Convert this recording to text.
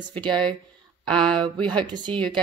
This video. We hope to see you again.